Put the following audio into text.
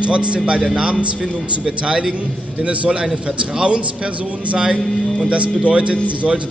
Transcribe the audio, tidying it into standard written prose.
Trotzdem bei der Namensfindung zu beteiligen, denn es soll eine Vertrauensperson sein und das bedeutet, sie sollte